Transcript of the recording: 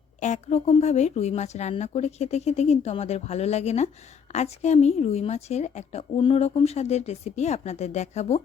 একরকমভাবে রুই মাছ রান্না করে খেতে খেতে কিন্তু আমাদের ভালো লাগে না। আজকে আমি রুই মাছের একটা অন্যরকম স্বাদের রেসিপি আপনাদের দেখাবো।